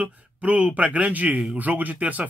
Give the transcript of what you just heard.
Para grande o jogo de terça.